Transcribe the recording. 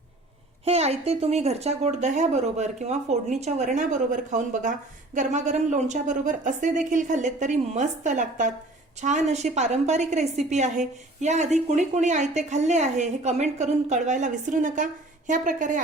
हे आयते तुम्ही घरच्या गोड दह्याबरोबर किंवा फोडणीच्या वरणाबरोबर खाऊन बघा. गरमागरम लोणच्याबरोबर असे देखील खाल्ले तरी मस्त लागतात. छान अशी पारंपरिक रेसिपी आहे. याआधी कुणी कुणी आयते खाल्ले आहे हे कमेंट करून कळवायला विसरू नका. ह्या प्रकारे.